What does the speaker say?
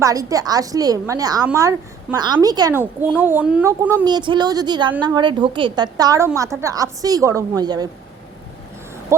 বাড়িতে আসলে মানে আমি কেন, কোনো অন্য কোনো মেয়ে ছেলেও যদি রান্নাঘরে ঢোকে তারও মাথাটা আপসেই গরম হয়ে যাবে।